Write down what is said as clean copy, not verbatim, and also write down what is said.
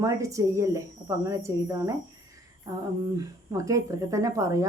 ചെയ്യല്ലേ. അപ്പോൾ അങ്ങനെ ചെയ്താണ്. ഓക്കെ, ഇത്രയൊക്കെ തന്നെ പറയാം.